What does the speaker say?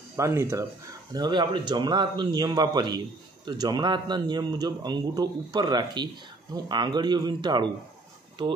બહારની તરફ. અને હવે આપણે જમણા હાથનો નિયમ વાપરીએ તો જમણા હાથના નિયમ મુજબ અંગૂઠો ઉપર રાખી હું આંગળીઓ વીંટાળું તો.